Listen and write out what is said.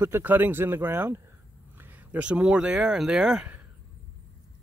Put the cuttings in the ground. There's some more there and there.